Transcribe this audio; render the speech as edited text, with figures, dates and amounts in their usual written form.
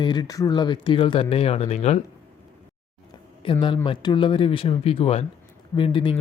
നേരിട്ടിട്ടുള്ള വ്യക്തികൾ തന്നെയാണ് നിങ്ങൾ. എന്നാൽ മറ്റുള്ളവരെ വിഷമിപ്പിക്കുവാൻ വേണ്ടി നിങ്ങൾ.